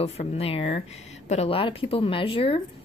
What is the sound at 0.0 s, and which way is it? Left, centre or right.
Speech, left.